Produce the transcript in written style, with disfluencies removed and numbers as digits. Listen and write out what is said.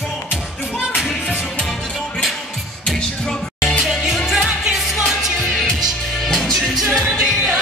The one piece of world that don't belong. Makes you drop. Can you practice what you preach? Won't you turn the